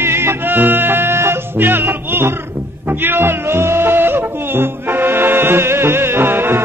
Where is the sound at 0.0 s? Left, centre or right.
Right.